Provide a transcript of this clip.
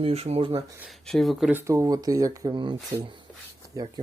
Що можна ще й використовувати як цей, як його,